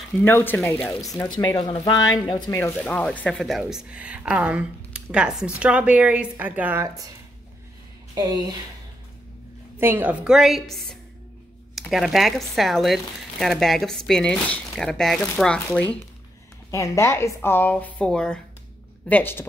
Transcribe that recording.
No tomatoes. No tomatoes on the vine. No tomatoes at all except for those. Got some strawberries. I got a thing of grapes. Got a bag of salad. Got a bag of spinach. Got a bag of broccoli. And that is all for vegetables.